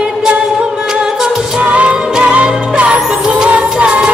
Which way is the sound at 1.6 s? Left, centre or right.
Right.